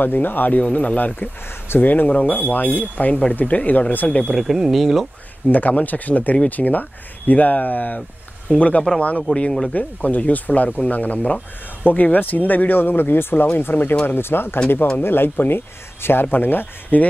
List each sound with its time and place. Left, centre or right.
0.0 s speech: left
0.6 s speech: left
4.3 s speech: centre
5.5 s speech: left
9.3 s speech: centre
9.8 s speech: left